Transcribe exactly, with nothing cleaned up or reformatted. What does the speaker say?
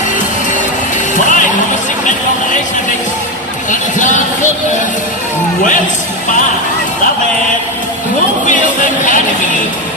By Holistic Medical Aesthetics. Anytime Fitness. Web Spa. Love it. Bloomfield Academy.